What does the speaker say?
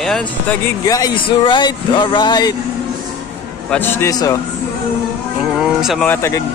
Ayan, Taguig guys, alright, alright. Watch this oh. Sa mga Taguig.